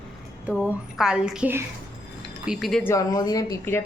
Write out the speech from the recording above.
তো কালকে পিপিদের জন্মদিনে পিপিরা।